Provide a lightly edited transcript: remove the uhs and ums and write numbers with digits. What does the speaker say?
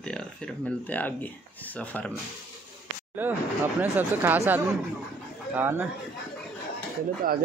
यार फिर मिलते हैं आगे सफ़र में। चलो अपने सबसे खास आदमी हाँ ना, चलो तो आगे।